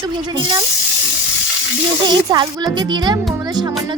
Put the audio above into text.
ভেজে নিলাম। ভেজে এই চালগুলোকে দিয়ে দিলাম, ওর মধ্যে সামান্য।